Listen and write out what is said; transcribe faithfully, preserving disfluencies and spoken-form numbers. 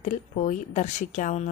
പോയി ദർശിക്കാവുന്നതാണ്.